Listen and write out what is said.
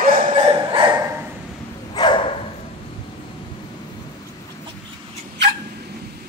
(no speech)